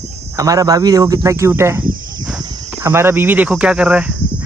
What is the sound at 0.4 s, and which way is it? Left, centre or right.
Speech, centre.